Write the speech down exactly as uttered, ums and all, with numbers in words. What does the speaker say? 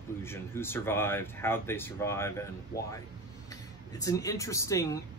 Conclusion: who survived, how did they survive, and why? It's an interesting